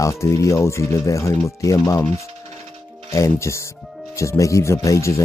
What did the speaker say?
Our 30-year-olds who live at home with their mums and just make heaps of pages.